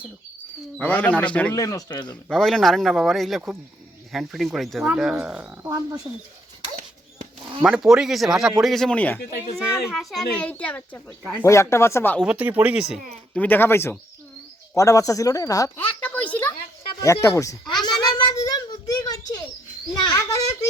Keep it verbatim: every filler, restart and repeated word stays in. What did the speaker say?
বাবা এগুলো নারিস না রে। ধরলে নষ্ট হয়ে যাবে। বাবা এগুলো নারেন না বাবা রে, এগুলো খুব হ্যান্ড ফিটিং করে দিতে হবে এটা। কম বসে। মানে পড়ে গেছে, ভাষা পড়ে গেছে মনিয়া। না, ভাষা না, এইটা বাচ্চা পড়ছে। ওই একটা বাচ্চা বা- উপর থেকে পড়ে গেছে, তুমি দেখা পাইছো? কটা বাচ্চা ছিল রে রাহাত? একটা পড়ছিল। একটা পড়ছে। মানে মা দুজন বুদ্ধি করছে না।